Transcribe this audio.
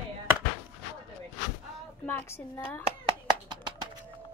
Mag's in there.